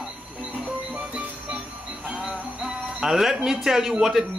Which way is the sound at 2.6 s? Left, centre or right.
Centre.